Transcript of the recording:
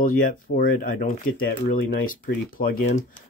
Yet for it. I don't get that really nice pretty plug-in.